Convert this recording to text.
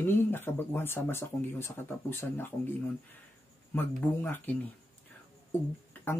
Kini nga kabaguhan, sama sa akong giingon sa katapusan nga akong giingon, magbunga kini. Ug ang